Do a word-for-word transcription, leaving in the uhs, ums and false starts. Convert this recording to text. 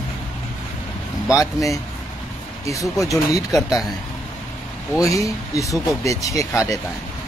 बाद में यीशु को जो लीड करता है वो ही यीशु को बेच के खा देता है।